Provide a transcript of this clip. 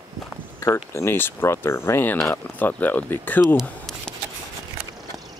Kurt and Denise brought their van up. Thought that would be cool.